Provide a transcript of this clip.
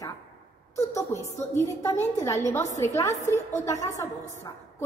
Tutto questo direttamente dalle vostre classi o da casa vostra.